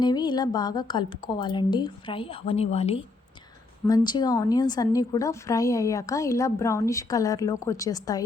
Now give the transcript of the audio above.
అనేవి ఇలా బాగా కలుపుకోవాలండి, ఫ్రై అవనివ్వాలి. మంచిగా ఆనియన్స్ అన్నీ కూడా ఫ్రై అయ్యాక ఇలా బ్రౌనిష్ కలర్లోకి వచ్చేస్తాయి.